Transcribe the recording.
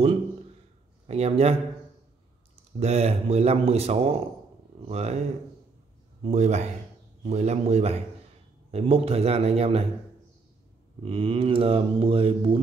Anh em nhé. Đề 15 16 đấy, 17 15 17. Đấy, mốc thời gian anh em này là 14.